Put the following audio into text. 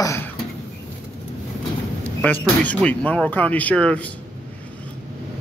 That's pretty sweet. Monroe County Sheriff's.